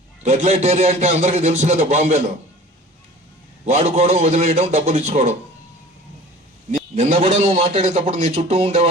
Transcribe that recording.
Red light area అంటే అందరికీ తెలుసు కదా, బాంబేలో వాడుకోవడం, వదిలేయడం, డబ్బులు ఇచ్చుకోవడం. నిన్న కూడా నువ్వు మాట్లాడేటప్పుడు నీ చుట్టూ ఉండే.